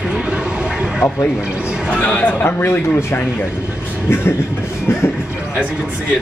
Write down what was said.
I'll play you in this. No, that's I'm really good with Shining Guardian. As you can see,